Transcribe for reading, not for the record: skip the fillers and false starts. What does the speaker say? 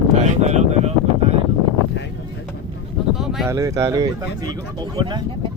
ตายเลยตายเลย ตั้งสี่หกคนนะ